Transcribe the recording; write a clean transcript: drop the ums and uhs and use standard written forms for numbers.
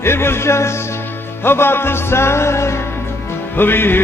It was just about this time of year.